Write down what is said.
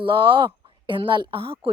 അല്ലാ. എന്നാൽ ആ